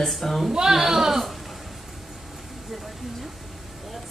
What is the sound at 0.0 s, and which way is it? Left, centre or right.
Speech, centre.